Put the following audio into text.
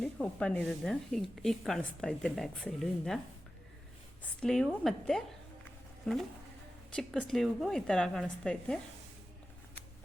Open ಇರೋದು ಈಗ ಈಗ ಕಾಣಿಸ್ತಾ ಐತೆ ಬ್ಯಾಕ್ ಸೈಡಿಂದ. ಸ್ಲೀವು ಮತ್ತು ನೋಡಿ, ಚಿಕ್ಕ ಸ್ಲೀವ್ಗೂ ಈ ಥರ ಕಾಣಿಸ್ತೈತೆ.